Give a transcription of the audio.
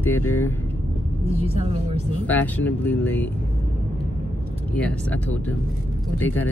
Theater. Did you tell them what we're seeing? Fashionably late. Yes, I told them. They got